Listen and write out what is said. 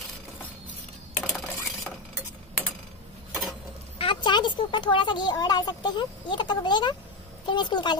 आप चाहें तो इसके ऊपर थोड़ा सा घी और डाल सकते हैं। ये तब तक उबलेगा, फिर मैं इसको निकाल।